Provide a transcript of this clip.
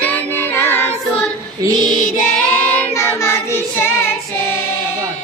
রাসূল ঈদের নামাজ শেষে।